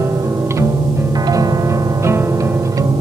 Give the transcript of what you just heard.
(no speech)